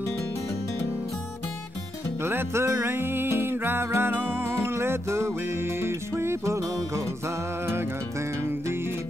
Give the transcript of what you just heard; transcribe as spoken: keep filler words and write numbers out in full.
Let the rain drive right on, let the waves sweep along, 'cause I got them deep.